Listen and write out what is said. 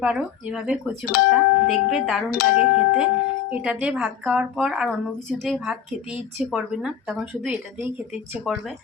পারো এভাবে কচু পাতা, দেখবে দারুণ লাগে খেতে। এটা দিয়ে ভাত খাওয়ার পর আর অন্য কিছু দিয়ে ভাত খেতে ইচ্ছে করবে না, তখন শুধু এটা দিয়েই খেতে ইচ্ছে করবে।